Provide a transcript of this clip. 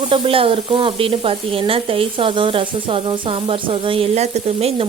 சூட்டபுளாக இருக்கும் அப்படின்னு பார்த்தீங்கன்னா தயிர் சாதம், ரச சாதம், சாம்பார் சாதம் எல்லாத்துக்குமே இந்த.